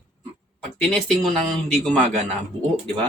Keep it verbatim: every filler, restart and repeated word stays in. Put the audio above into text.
Pag tinesting mo nang hindi gumagana, buo, di ba?